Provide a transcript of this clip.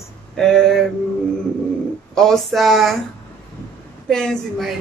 Ulcer, pains in my